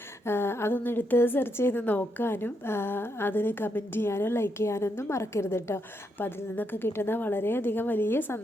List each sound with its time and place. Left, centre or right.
0.3 s a sound: left
0.8 s a woman's voice: left
1.8 s a woman's voice: left
2.2 s a woman's voice: left